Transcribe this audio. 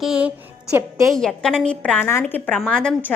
చెప్తే ఎక్కడ నీ ప్రాణానికి ప్రమాదం.